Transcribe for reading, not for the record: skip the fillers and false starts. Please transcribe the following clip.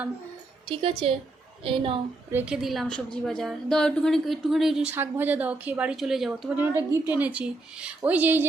ঠিক আছে, এই নাও, রেখে দিলাম সবজি বাজার। দাও একটুখানি একটুখানি শাক ভাজা দাও, খেয়ে বাড়ি চলে যাবো। তোমার জন্য একটা গিফট এনেছি, ওই যে এই যে।